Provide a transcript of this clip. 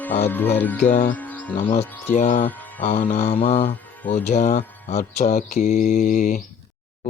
ఆధ్వర్గ నమస్త్య ఆనామ ఓజ అర్చకి.